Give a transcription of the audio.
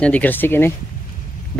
Di Gresik ini.